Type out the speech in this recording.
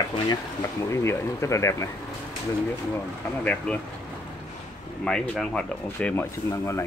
Nhé, mặt mũi nhựa rất là đẹp này, gương nước còn khá là đẹp luôn. Máy thì đang hoạt động ok, mọi chức năng ngon lành.